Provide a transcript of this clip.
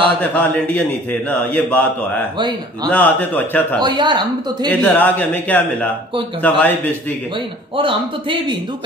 आते खाल इंडियन ही थे ना, ये बात तो है। वही ना, ना आते तो अच्छा था। और यार हम तो थे, इधर आके हमें क्या मिला सफाई बेइज्जती के। वही ना, और हम तो थे भी हिंदू।